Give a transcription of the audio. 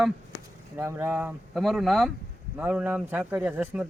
રામ રામ. તમારું નામ? મારું નામ સાકરિયા જસમત.